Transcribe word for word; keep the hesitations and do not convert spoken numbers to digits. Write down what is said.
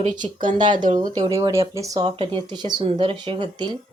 जेवढी चिकन डाळ दळू तेवढे वडे आपले सॉफ्ट आणि अतिशय सुंदर असे होतील.